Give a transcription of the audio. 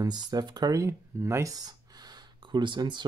Steph Curry, nice. Cooles Insert.